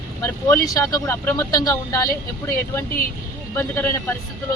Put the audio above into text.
మరి పోలీస్ శాఖ కూడా అప్రమత్తంగా ఉండాలి. ఎప్పుడు ఎటువంటి ఇబ్బందికరమైన పరిస్థితులు.